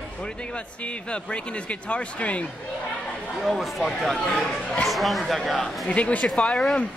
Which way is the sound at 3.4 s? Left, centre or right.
Centre.